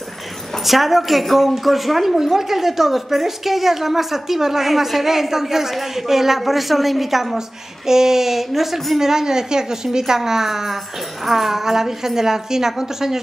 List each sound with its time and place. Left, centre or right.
0.7 s a woman's voice: centre
7.3 s a woman's voice: centre
9.0 s a woman's voice: centre